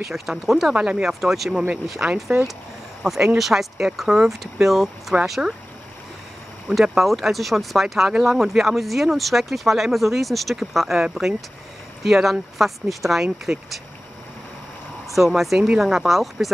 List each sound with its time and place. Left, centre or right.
0.1 s speech: centre
0.7 s speech: centre
1.0 s speech: centre
2.0 s speech: centre
6.7 s speech: centre
15.1 s speech: centre